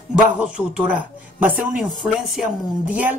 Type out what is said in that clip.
Bajo su Torah. Va a ser una influencia mundial.